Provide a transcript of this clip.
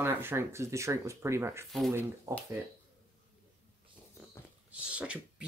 Out shrink because the shrink was pretty much falling off it. Such a